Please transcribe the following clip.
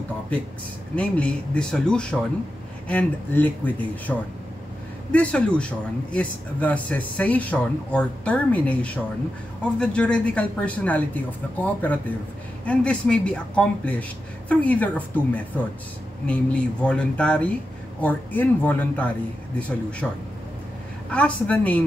Topics, namely dissolution and liquidation. Dissolution is the cessation or termination of the juridical personality of the cooperative, and this may be accomplished through either of two methods, namely voluntary or involuntary dissolution. As the name